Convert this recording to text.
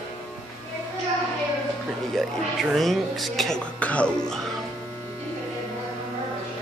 You got your drinks, Coca-Cola.